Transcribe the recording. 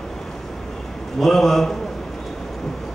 Moreover,